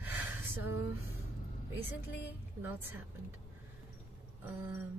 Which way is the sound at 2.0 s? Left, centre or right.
Left.